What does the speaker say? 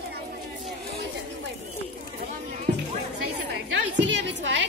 सही से बैठ जाओ, इसीलिए बिछवाए।